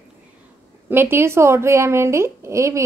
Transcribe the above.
materials order ചെയ്യാൻ വേണ്ടി ഈ